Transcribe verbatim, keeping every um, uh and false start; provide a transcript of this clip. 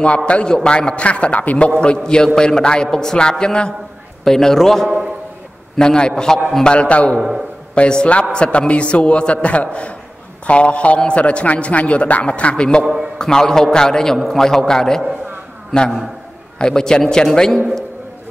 ងាប់ទៅយកបាយមកថាសទៅដាក់ពីមុខ ដូចយើងពេលម្ដាយឪពុកស្លាប់អញ្ចឹងណា ពេលនៅរស់ហ្នឹងហើយប្រហុកអំបិលទៅ ពេលស្លាប់សិតតែមីសួរ សិតតែខហុង សិតតែឆ្ងាញ់ឆ្ងាញ់ យកទៅដាក់មកថាសពីមុខ ខ្មោចហូបកើតទេញោម? ខ្មោចហូបកើតទេហ្នឹងហើយ។ បើចិនចិនវិញ។